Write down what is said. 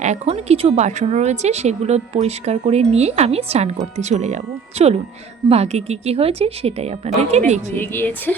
এখন কিছু বাসন রয়েছে, সেগুলো পরিষ্কার করে নিয়ে আমি স্নান করতে চলে যাব। চলুন বাকি কী কী হয়েছে সেটাই আপনাদেরকে দেখিয়ে গিয়েছে।